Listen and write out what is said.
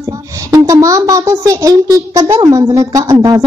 इन तमाम बातों से इल्म की कदर और मंजिलत का अंदाजा।